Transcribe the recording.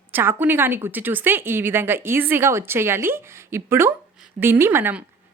చాకుని కానీ గుచ్చి చూస్తే ఈ విధంగా ఈజీగా వచ్చేయాలి. ఇప్పుడు దీన్ని మనం